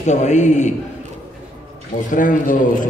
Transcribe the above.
Ahí mostrando su